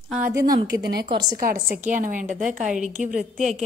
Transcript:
ആദ്യം നമുക്കിതിന് കുറച്ച് കടച്ചക്കയാണ് വേണ്ടത്. കഴുകി വൃത്തിയാക്കി.